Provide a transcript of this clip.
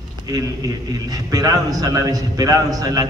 La esperanza, la desesperanza, la